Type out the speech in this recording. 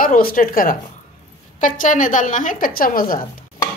Roasted करा, कच्चा नहीं डालना है, कच्चा मज़ा आता।